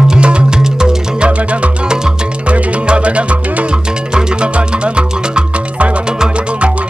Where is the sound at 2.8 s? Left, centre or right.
Right.